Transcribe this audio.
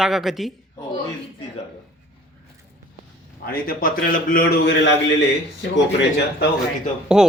जागा कधी? हो, हीच ती जागा. आणि त्या पत्र्याला ब्लड वगैरे लागलेले आहे कोपऱ्याच्या, हो का तिथं. हो.